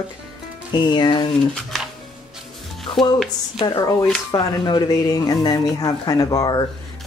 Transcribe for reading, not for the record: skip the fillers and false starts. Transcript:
And quotes that are always fun and motivating. And then we have kind of our